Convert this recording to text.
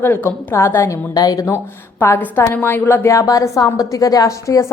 ൾക്കും പ്രാധാന്യമുണ്ടായിരുന്നു. പാകിസ്ഥാനുമായുള്ള വ്യാപാര, സാമ്പത്തിക, രാഷ്ട്രീയ.